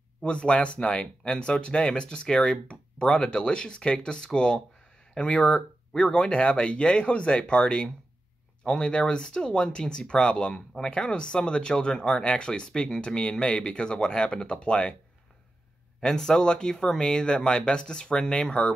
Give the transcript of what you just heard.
Was last night, and so today Mr. Scarry brought a delicious cake to school, and we were going to have a Yay Jose party. Only there was still one teensy problem, on account of some of the children aren't actually speaking to me and May because of what happened at the play. And so lucky for me that my bestest friend named Herb